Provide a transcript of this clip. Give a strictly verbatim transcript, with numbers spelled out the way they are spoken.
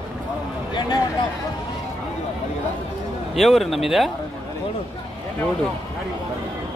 ఏ ఊరన్నా మీదే? కోడూరు.